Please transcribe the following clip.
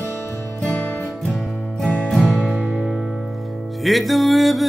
Take the ribbon.